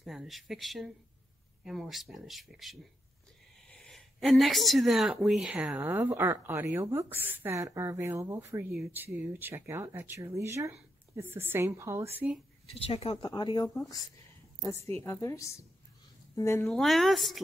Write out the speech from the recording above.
Spanish fiction, and more Spanish fiction. And next to that, we have our audiobooks that are available for you to check out at your leisure. It's the same policy to check out the audiobooks as the others. And then lastly,